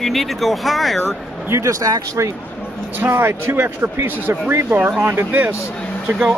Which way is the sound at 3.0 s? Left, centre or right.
Right.